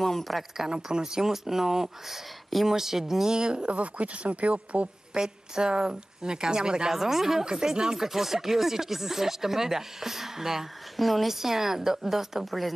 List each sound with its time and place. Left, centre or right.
0.0 s speech: centre
0.7 s speech: centre
3.3 s a woman's voice: right
3.7 s speech: right
5.1 s a woman's voice: centre
6.9 s speech: centre